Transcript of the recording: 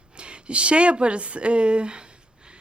Şey yaparız.